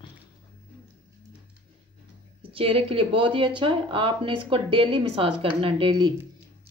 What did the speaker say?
चेहरे के लिए बहुत ही अच्छा है। आपने इसको डेली मसाज करना है, डेली।